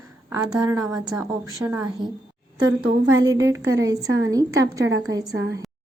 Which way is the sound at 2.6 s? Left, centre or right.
Right.